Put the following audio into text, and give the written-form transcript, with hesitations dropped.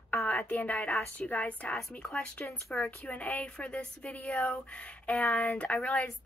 At the end, I had asked you guys to ask me questions for a Q&A for this video, and I realized